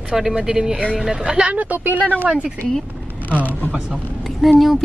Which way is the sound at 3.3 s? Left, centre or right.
Left.